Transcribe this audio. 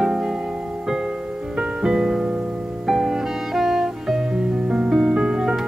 (no speech)